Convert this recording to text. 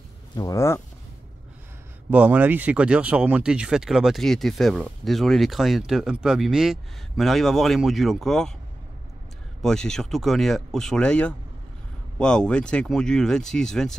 Et voilà. Bon, à mon avis, ces codes d'erreur sont remontés du fait que la batterie était faible. Désolé, l'écran est un peu abîmé, mais on arrive à voir les modules encore. Bon, et c'est surtout qu'on est au soleil. Waouh, 25 modules, 26, 27.